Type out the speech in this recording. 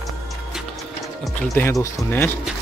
अब चलते हैं दोस्तों नेक्स्ट।